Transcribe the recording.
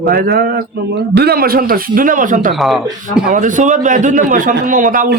ভাইজান এক নম্বর, দুই নম্বর সন্তান, দুই নম্বর সন্তান। হ্যাঁ। আমাদের সুবাদ ভাই দুই নম্বর সন্তান মোহাম্মদ আবুল।